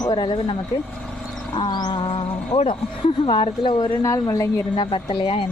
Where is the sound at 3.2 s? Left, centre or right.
Left.